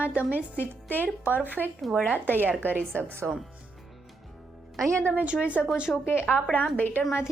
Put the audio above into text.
તમે 70 પરફેક્ટ વડા તૈયાર કરી શકશો. અહીંયા તમે જોઈ શકો છો કે આપણા બેટરમાંથી.